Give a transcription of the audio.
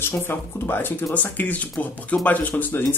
Desconfiar um pouco do Batman, tem toda essa crise de, porra, por que o Batman esconde isso da gente?